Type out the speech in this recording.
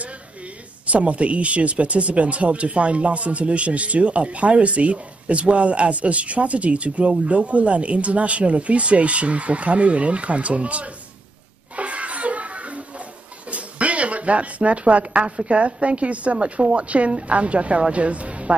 Some of the issues participants hope to find lasting solutions to are piracy, as well as a strategy to grow local and international appreciation for Cameroonian content. That's Network Africa. Thank you so much for watching. I'm Joke Rogers. Bye.